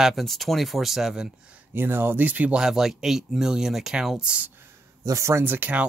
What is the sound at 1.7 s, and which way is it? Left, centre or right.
Speech, right.